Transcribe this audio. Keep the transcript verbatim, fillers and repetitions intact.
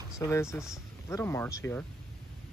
So there's this little marsh here.